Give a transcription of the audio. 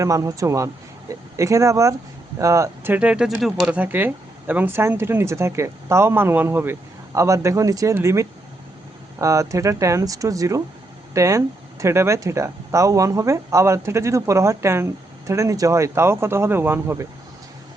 মান হচ্ছে ওয়ান। এখানে আবার থেটা এটা যদি উপরে থাকে এবং সাইন থেটা নিচে থাকে, তাও মান ওয়ান হবে। আবার দেখো, নিচে limit theta tends to zero tan theta by theta, তাও ওয়ান হবে। আবার থেটা যদি উপরে হয়, ট্যান থেটা নিচে হয়, তাও কত হবে? ওয়ান হবে।